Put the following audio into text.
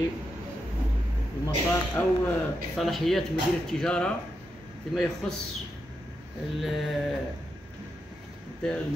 المسار أو صلاحيات مدير التجارة فيما يخص.